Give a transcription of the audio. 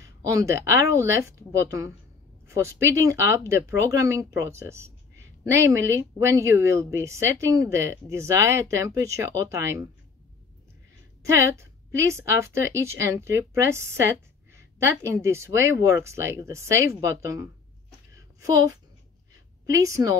on the arrow left bottom for speeding up the programming process, namely when you will be setting the desired temperature or time. Third, please after each entry press set, that in this way works like the save button. Fourth, please note